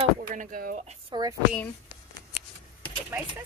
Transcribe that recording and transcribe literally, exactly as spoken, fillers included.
We're gonna go thrifting with my sister.